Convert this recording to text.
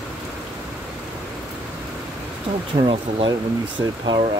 Don't turn off the light when you say power.